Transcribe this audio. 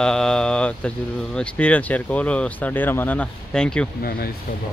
تجربه، experience share کولو ستا ډیره مننه. Thank you. نه نه، هیڅ.